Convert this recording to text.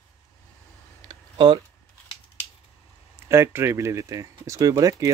और egg tray भी ले लेते हैं, इसको भी बड़े केयर।